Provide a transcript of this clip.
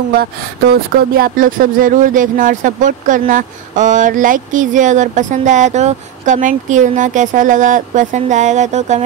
तो उसको भी आप लोग सब ज़रूर देखना और सपोर्ट करना और लाइक कीजिए अगर पसंद आया तो कमेंट करना कैसा लगा, पसंद आएगा तो कमेंट।